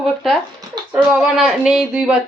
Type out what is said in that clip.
একটা। ওর বাবা না নেই, দুই বাচ্চা।